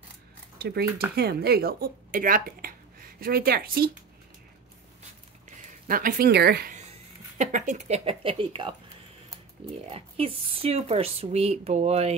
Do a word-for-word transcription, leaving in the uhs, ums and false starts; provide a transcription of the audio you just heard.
to breed to him. There you go. Oh, I dropped it. It's right there. See? Not my finger. Right there. There you go. Yeah, he's super sweet boy.